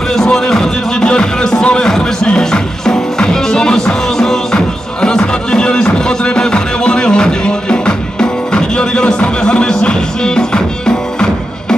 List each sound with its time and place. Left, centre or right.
0.1 s music: centre